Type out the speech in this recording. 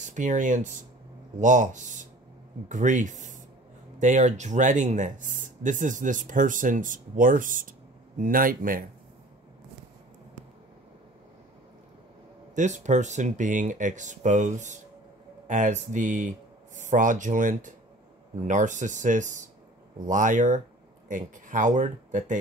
Experience loss, grief. They are dreading this. This is this person's worst nightmare. This person being exposed as the fraudulent, narcissist, liar, and coward that they